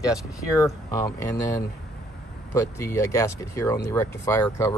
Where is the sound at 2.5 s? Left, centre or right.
Centre.